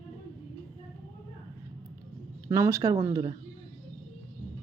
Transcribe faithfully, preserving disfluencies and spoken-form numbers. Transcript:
নমস্কার বন্ধুরা।